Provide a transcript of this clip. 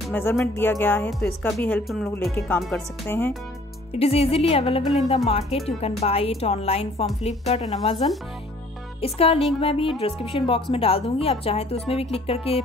Measurement दिया गया है, तो इसका भी हेल्प हम लोग लेके काम कर सकते हैं। It is easily available in the market, you can buy it online from Flipkart and Amazon. इसका लिंक मैं भी डिस्क्रिप्शन बॉक्स में डाल दूंगी, आप चाहें तो उसमें भी क्लिक करके।